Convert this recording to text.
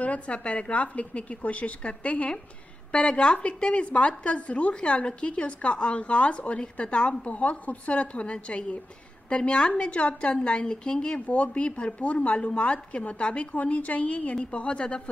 सा पैराग्राफ लिखने की कोशिश करते हैं। पैराग्राफ लिखते हुए इस बात का ज़रूर ख्याल रखिए कि उसका आगाज़ और इख्तिताम बहुत खूबसूरत होना चाहिए। दरमियान में जो आप चंद लाइन लिखेंगे वो भी भरपूर मालूमात के मुताबिक होनी चाहिए, यानी बहुत ज़्यादा।